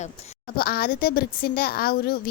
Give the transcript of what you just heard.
അപ്പോൾ ആദ്യത്തെ ബ്രിക്സിന്റെ ആ ഒരു